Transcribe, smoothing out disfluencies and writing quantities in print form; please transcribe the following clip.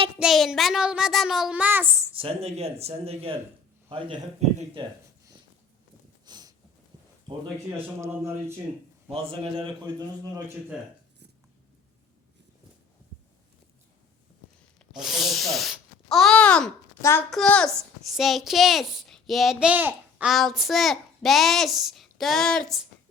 Bekleyin, ben olmadan olmaz. Sen de gel, sen de gel. Haydi hep birlikte. Oradaki yaşam alanları için malzemelere koydunuz mu rokete? Arkadaşlar, 10, 9, 8, 7, 6, 5, 4,